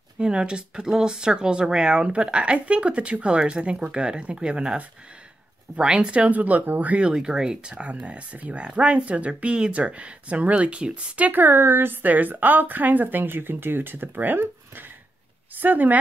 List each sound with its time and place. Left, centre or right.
0.2 s speech: right
5.8 s speech: right
6.1 s speech: right
7.0 s speech: right
7.7 s speech: right
11.4 s a woman's voice: right
12.0 s speech: right